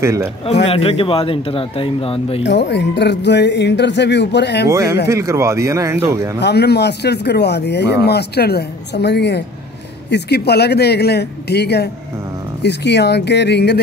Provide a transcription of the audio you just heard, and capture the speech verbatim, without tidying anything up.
Fill है। अब matric के बाद इंटर आता है इमरान भाई। ओ, इंटर तो इंटर से भी ऊपर एम वो एम फिल करवा दिया ना, एंड हो गया ना। हमने मास्टर्स करवा दिया, ये मास्टर्स है, समझ गए। इसकी पलक देख लें, ठीक है। हाँ। इसकी आंख के रिंग।